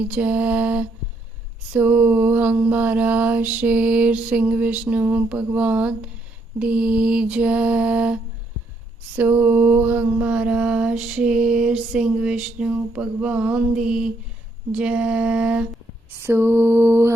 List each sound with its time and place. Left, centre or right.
0.0 s a sound: right
9.1 s mantra: right
16.2 s mantra: right